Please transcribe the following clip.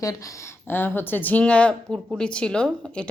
হচ্ছে ঝিঙ্গা পুরপুরি ছিল। এটা।